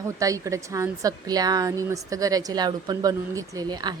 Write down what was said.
होता इकडे छान चकल्या आणि मस्त गऱ्याचे लाडू पण बनवून घेतलेले आहे.